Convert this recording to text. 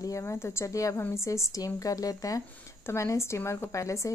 लिए हुए हैं। तो चलिए अब हम इसे स्टीम कर लेते हैं। तो मैंने स्टीमर को पहले से ही